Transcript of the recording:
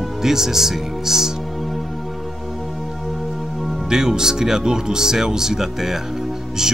16. Deus, Criador dos céus e da terra,